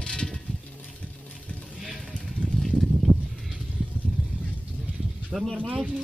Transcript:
Tá normal?